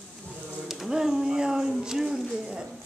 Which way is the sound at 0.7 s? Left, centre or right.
Centre.